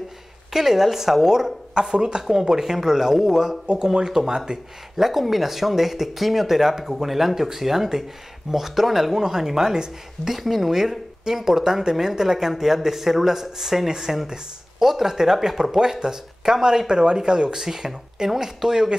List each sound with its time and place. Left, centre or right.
0.5 s speech: centre
2.4 s speech: centre
4.5 s speech: right
4.9 s speech: centre